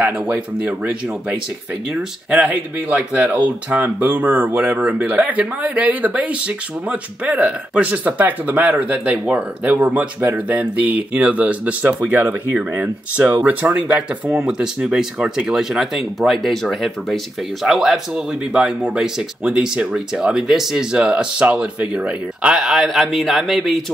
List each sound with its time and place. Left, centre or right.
0.0 s speech: centre
14.4 s speech: centre